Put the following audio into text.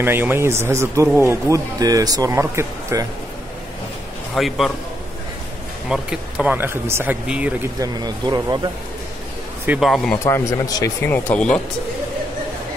ما يميز هذا الدور هو وجود سوبر ماركت، هايبر ماركت، طبعا اخذ مساحة كبيرة جدا من الدور الرابع. في بعض مطاعم زي ما أنتم شايفين وطاولات.